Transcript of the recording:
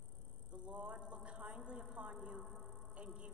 The Lord look kindly upon you and give